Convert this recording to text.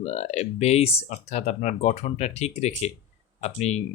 Base অর্থাৎ আপনার গঠনটা ঠিক রেখে আপনি।